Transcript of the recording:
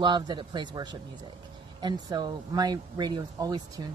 Love that it plays worship music. And so my radio is always tuned.